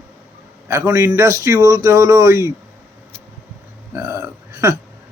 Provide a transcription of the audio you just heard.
এখন ইন্ডাস্ট্রি বলতে হলো ওই।